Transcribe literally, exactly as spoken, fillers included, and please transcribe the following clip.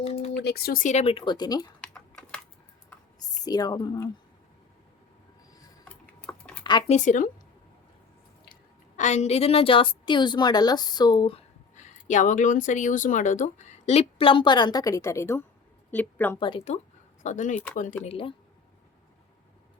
Next serum ಇಟ್ಕೋತೀನಿ. Serum, acne serum. And ಇದನ್ನು ಜಾಸ್ತಿ use ಮಾಡಲ್ಲ, ಸೊ ಯಾವಾಗಲೂ ಒಂದು ಸರಿ ಯೂಸ್ ಮಾಡೋದು. ಲಿಪ್ ಪ್ಲಂಪರ್ ಅಂತ ಕರೀತಾರೆ ಇದು, ಲಿಪ್ ಪ್ಲಂಪರ್ ಇದು. ಸೊ ಅದನ್ನು ಇಟ್ಕೊತೀನಿ ಇಲ್ಲೇ.